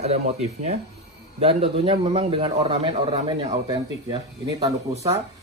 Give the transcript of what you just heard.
Ada motifnya dan tentunya memang dengan ornamen-ornamen yang autentik ya. Ini tanduk rusa.